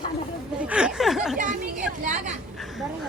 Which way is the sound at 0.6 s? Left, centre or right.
Centre.